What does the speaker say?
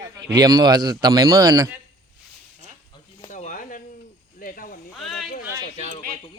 เรียมว่าทำไมเมื่อนะ แต่ว่านั้นเลต้าวันนี้ก็ได้เพื่อเราต่อเช้าเราก็ตุก